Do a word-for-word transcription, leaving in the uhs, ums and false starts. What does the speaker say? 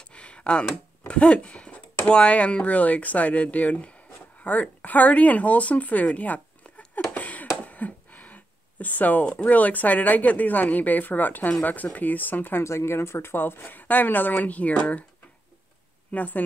Um, but why I'm really excited, dude. Heart, hearty and wholesome food, yeah. So, real excited. I get these on eBay for about ten bucks a piece. Sometimes I can get them for twelve. I have another one here. Nothing.